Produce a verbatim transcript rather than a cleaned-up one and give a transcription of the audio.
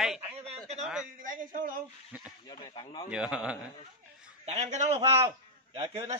Tặng em cái nón đi, đi bán cái số luôn. Vô này tặng nón. Tặng em cái nón luôn phải không? Rồi kêu nó.